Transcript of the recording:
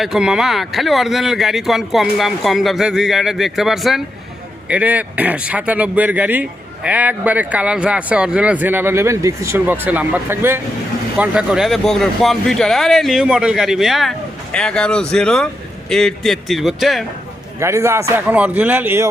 মামা, খালি অরিজিনাল গাড়ি, কম দাম, কম দাম। যে গাড়িটা দেখতে পারছেন, এটা 97-এর গাড়ি, একবারে কালার যা আছে অরিজিনাল। জেনারেল নেবেন, ডিসক্রিপশন বক্সে নাম্বার থাকবে, কন্ট্যাক্ট করে। আরে বগুড়ার কম্পিউটার, আরে নিউ মডেল গাড়ি মিয়া, 110833, বুঝছেন? গাড়ি যা আছে এখন অরিজিনাল এই।